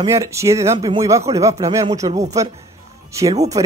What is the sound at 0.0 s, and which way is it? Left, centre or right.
Speech, centre.